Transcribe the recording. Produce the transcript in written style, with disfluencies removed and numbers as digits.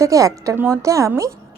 থেকে একটার মধ্যে আমি